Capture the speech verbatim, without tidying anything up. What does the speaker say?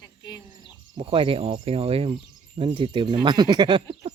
บ่ค่อยได้ออกพี่น้องเอ้ยเงินสิเติมน้ำมัน.